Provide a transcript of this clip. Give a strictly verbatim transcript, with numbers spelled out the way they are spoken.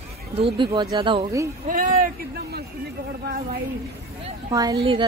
धूप भी बहुत ज़्यादा हो गई। कितना मस्त नहीं पकड़ पाया भाई। फाइनली इधर।